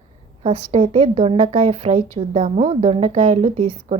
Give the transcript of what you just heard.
First అయితే దొండకాయ fry చూద్దాము. దొండకాయలు తీసుకొని.